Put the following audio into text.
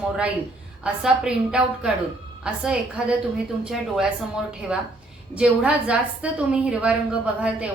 राहील असा प्रिंटआउट काढून असं एखादं तुम्ही तुमच्या डोळ्यासमोर ठेवा. जेवढा जास्त तुम्ही हिरवा रंग बघाल तेवढा.